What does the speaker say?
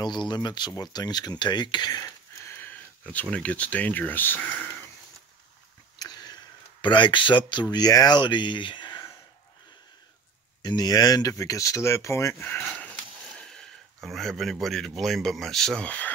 Know the limits of what things can take. That's when it gets dangerous. But I accept the reality in the end, if it gets to that point. I don't have anybody to blame but myself.